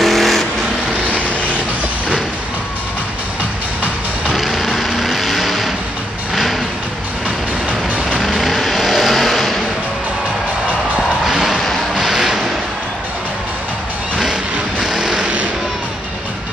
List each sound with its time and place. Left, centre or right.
0.0 s vehicle: centre
1.0 s vehicle: right
4.3 s vehicle: centre
8.2 s vehicle: centre
11.2 s music: centre
11.9 s a sound: centre
14.8 s vehicle: centre